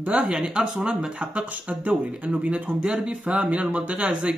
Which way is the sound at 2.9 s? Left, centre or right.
Right.